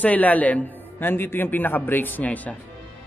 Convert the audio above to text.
Sa ilalim, nandito yung pinaka-brakes niya isa.